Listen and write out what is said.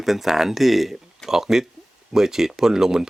เป็นสารที่ออกฤทธิ์เมื่อฉีดพ่นลงบน